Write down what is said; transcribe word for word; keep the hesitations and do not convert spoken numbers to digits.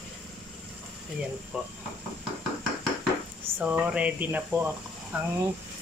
Ayan po. So, ready na po ang